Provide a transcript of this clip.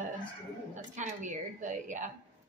That's kind of weird, but yeah.